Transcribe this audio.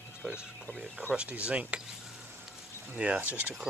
Looks like it's probably a crusty zinc. Yeah, it's just a